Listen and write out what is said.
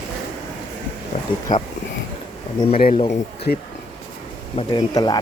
สวัสดีครับ วันนี้ไม่ได้ลงคลิป มาเดินตลาด